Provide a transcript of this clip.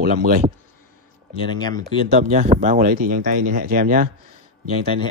Là 10. Nên anh em mình cứ yên tâm nhá. Bác có lấy thì nhanh tay liên hệ cho em nhá. Nhanh tay liên hệ.